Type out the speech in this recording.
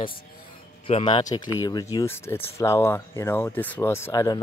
Has dramatically reduced its flower. You know, this was, I don't